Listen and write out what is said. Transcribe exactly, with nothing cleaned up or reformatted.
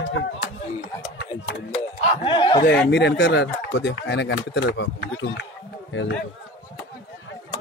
అదే మీరు వెనక రారు కొద్దిగా, ఆయన కనిపించలేదు పాపం. ఇటు.